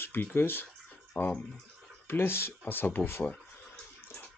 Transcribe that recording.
Speakers plus a subwoofer.